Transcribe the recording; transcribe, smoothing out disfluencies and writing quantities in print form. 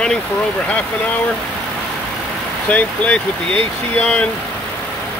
Running for over half an hour. Same place with the AC on.